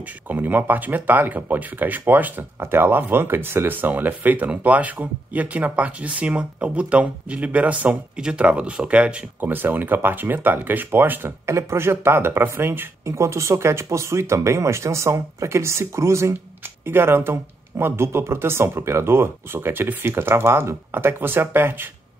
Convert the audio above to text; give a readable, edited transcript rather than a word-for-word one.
Como nenhuma parte metálica pode ficar exposta, até a alavanca de seleção ela é feita num plástico, e aqui na parte de cima é o botão de liberação e de trava do soquete. Como essa é a única parte metálica exposta, ela é projetada para frente, enquanto o soquete possui também uma extensão para que eles se cruzem e garantam uma dupla proteção para o operador. O soquete ele fica travado até que você aperte.